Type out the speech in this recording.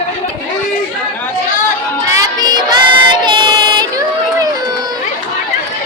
Happy birthday to you.